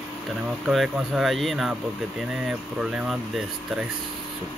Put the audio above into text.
Tenemos que ver con esa gallina porque tiene problemas de estrés.